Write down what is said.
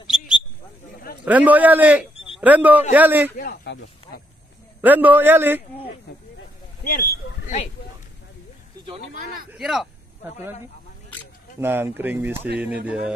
Rainbow Yeli, Rainbow Yeli, Rainbow Yeli. Si Joni mana? Ciro. Satu lagi. Nangkring di sini dia.